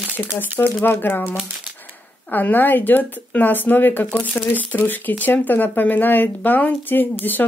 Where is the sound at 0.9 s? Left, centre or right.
Left.